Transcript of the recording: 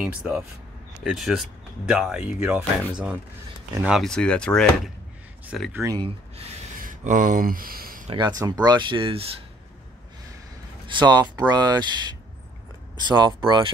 Stuff. It's just dye you get off Amazon, and obviously that's red instead of green. I got some brushes, soft brush, soft brush.